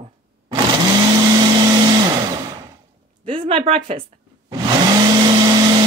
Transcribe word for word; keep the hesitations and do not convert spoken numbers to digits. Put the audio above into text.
This is my breakfast.